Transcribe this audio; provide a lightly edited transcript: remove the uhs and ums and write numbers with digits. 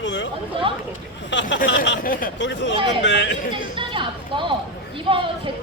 먼저 거기서 왔는데. 시작에 앞서 이번.